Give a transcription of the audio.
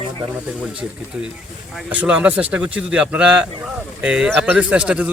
আমার ধারণা থেকে বলছি আর কি। তো আসলে আমরা চেষ্টা করছি যদি আপনারা আপনাদের চেষ্টাতে।